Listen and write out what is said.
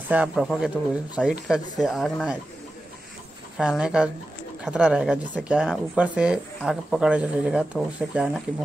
आप रखोगे तो साइड का से आग ना फैलने का खतरा रहेगा, जिससे क्या है ना ऊपर से आग पकड़ चलेगा तो उससे क्या है ना कि।